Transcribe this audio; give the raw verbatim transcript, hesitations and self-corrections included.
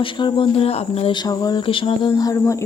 নমস্কার বন্ধুরা, আপনাদের সকলকে সনাতন ধর্ম।